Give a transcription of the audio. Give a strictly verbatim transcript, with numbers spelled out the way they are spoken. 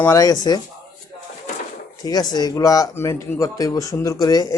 মারা গেছে, ঠিক আছে। এগুলা মেনটেন করতে হইব সুন্দর করে।